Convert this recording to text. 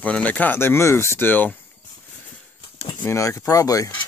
And they move still. I mean, I could probably